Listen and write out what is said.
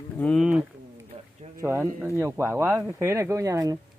Ừ. Chuẩn, nhiều quả quá, cái khế này cứ nhà này.